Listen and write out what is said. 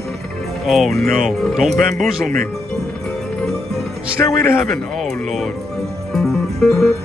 Oh no, don't bamboozle me. Stairway to Heaven. Oh Lord.